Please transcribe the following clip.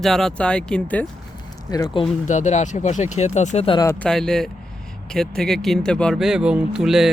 যারা চায় কিনতে, এরকম যাদের আশেপাশে ক্ষেত আছে তারা চাইলে ক্ষেত থেকে কিনতে পারবে এবং তুলে।